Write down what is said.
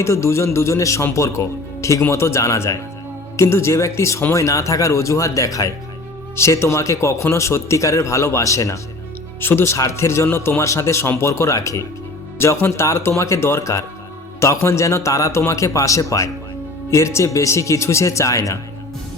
তো দুজন দুজনের সম্পর্ক ঠিকমতো জানা যায়, কিন্তু যে ব্যক্তি সময় না থাকার অজুহাত দেখায় সে তোমাকে কখনো সত্যিকারের ভালোবাসে না, শুধু স্বার্থের জন্য তোমার সাথে সম্পর্ক রাখে। যখন তার তোমাকে দরকার তখন যেন তারা তোমাকে পাশে পায়, এর চেয়ে বেশি কিছু সে চায় না।